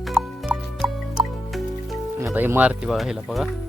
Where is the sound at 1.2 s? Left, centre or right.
Centre.